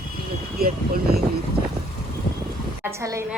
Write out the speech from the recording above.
Gate પણ એવી રીતે. પાછા લઈને.